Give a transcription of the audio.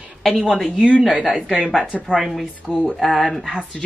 Anyone that you know that is going back to primary school has to do.